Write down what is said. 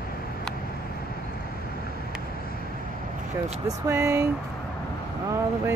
Goes this way, all the way.